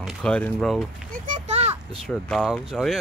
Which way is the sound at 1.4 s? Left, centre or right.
Right.